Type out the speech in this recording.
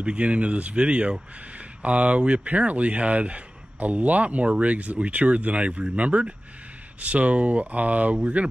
The beginning of this video, we apparently had a lot more rigs that we toured than I remembered. So we're going to